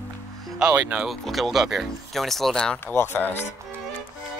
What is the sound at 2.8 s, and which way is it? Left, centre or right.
Speech, left.